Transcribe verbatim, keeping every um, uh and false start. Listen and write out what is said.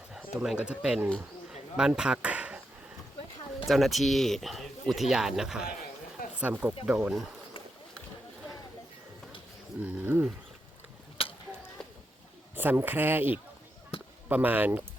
ตรงนั้นก็จะเป็น บ้านพัก เจ้าหน้าที่อุทยานนะคะ ซำกกโดน อืม ซำแคร่อีก ประมาณ